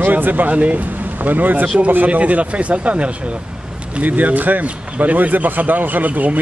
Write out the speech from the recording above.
בנו את זה פה בחדר. העליתי את זה לפייס, אל תענה על השאלה. לידיעתכם, בנו את זה בחדר אוכל הדרומי.